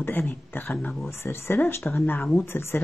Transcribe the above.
امامي. دخلنا جوه السلسلة اشتغلنا عمود سلسلة.